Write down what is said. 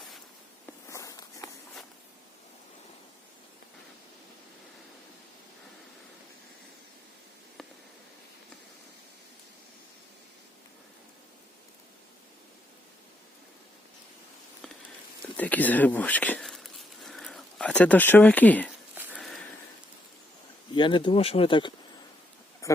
Тут якісь грибочки. А це дощовики. Я не думав, що вони так.